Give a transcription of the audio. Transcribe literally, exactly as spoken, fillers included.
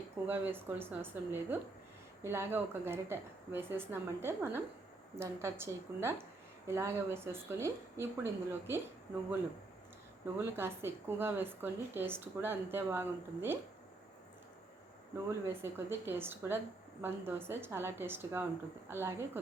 ఎక్కువగా వేసుకోవాల్సిన అవసరం లేదు. ఇలాగ ఒక గరిటె వేసేసినామంటే మనం దాన్ని టచ్ చేయకుండా ఇలాగ వేసేసుకొని ఇప్పుడు ఇందులోకి నువ్వులు నువ్వులు కాస్త ఎక్కువగా వేసుకోండి, టేస్ట్ కూడా అంతే బాగుంటుంది. నువ్వులు వేసే కొద్దీ టేస్ట్ కూడా మన దోశ చాలా టేస్ట్గా ఉంటుంది. అలాగే.